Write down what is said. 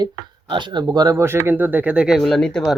আর ঘরে বসে কিন্তু দেখে দেখে এগুলো নিতে পারবেন।